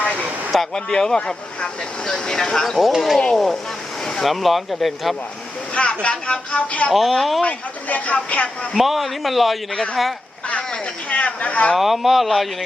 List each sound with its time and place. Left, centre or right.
0.7 s speech: centre
2.7 s speech: centre
5.7 s speech: left
6.9 s speech: centre
7.4 s speech: left
8.7 s speech: centre
11.1 s speech: left
11.7 s speech: centre